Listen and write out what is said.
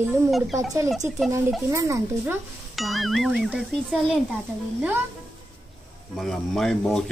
వీళ్ళు 3 పచ్చలు ఇచ్చి తినండి తినండి అంటుర్రు. వామ్మో, ఎంత ఫీజాలేం తాత వీళ్ళు. మన అమ్మాయి.